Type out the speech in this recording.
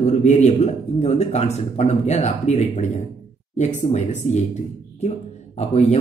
ஒரு வேரியபிள், இங்கே வந்து கான்ஸ்டன்ட் பண்ண முடியாது, அதை அப்படியே ரைட் பண்ணிக்கோங்க. X minus 8. ஓகேவா? அப்போ.